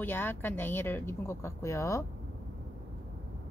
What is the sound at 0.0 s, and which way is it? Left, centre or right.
Speech, centre.